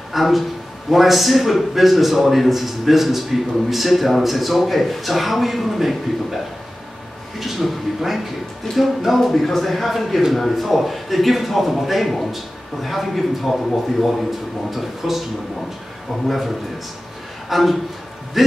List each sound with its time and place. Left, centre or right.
0.1 s a man's voice: centre
14.7 s a man's voice: centre
16.3 s a man's voice: centre